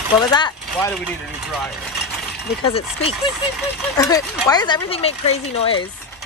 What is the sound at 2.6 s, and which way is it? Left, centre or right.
Speech, centre.